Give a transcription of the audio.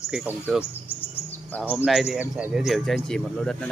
Cái cổng trường. Và hôm nay thì em sẽ giới thiệu cho anh chị một lô đất.